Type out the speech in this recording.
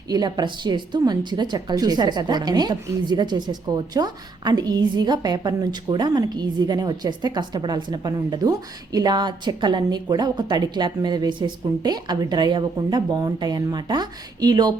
ఇలా ప్రెస్ చేస్తూ మంచిగా చెక్కలు చూసారు కదా ఎంత ఈజీగా చేసేసుకోవచ్చో. అండ్ ఈజీగా పేపర్ నుంచి కూడా మనకి ఈజీగానే వచ్చేస్తే కష్టపడాల్సిన పని ఉండదు. ఇలా చెక్కలన్నీ కూడా ఒక తడి క్లాత్ మీద వేసేసుకుంటే అవి డ్రై అవ్వకుండా బాగుంటాయి అన్నమాట. ఈ లోపు.